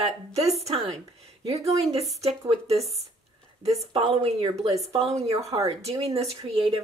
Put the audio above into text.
But this time, you're going to stick with this following your bliss, following your heart, doing this creative.